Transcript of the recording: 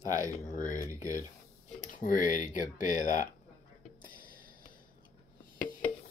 That is really good. Really good beer, that.